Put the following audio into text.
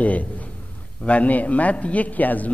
و نعمت یکی از.